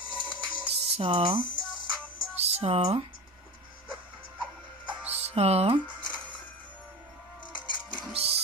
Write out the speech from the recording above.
So. So. So.